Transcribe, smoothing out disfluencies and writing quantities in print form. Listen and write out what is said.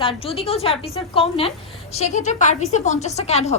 আর যদি কেউ 4 পিসের কম নেন সেক্ষেত্রে পার পিসে 50 টাকা অ্যাড হবে।